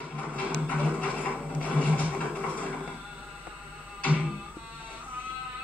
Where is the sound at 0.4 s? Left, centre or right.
Left.